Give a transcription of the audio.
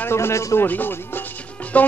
तुमने टोरी।